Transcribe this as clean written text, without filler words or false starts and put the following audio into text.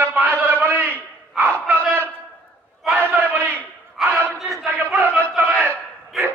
পায়ে ধরে বলি, আপনাদের পায়ে ধরে বলি, আগামী 30 তারিখে ভোটের মাধ্যমে।